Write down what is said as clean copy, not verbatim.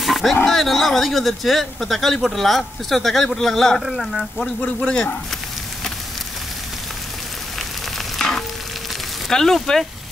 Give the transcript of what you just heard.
வெங்காயம் நல்லா வதங்கி வந்துருச்சு. இப்போ தக்காளி போட்டுடலாம். சிஸ்டர் தக்காளி போட்டுடலாங்களா? போட்டுடலாம்ண்ணா. போடுங்க போடுங்க போடுங்க. கல் உப்பு.